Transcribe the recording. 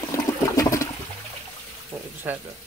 I just had to.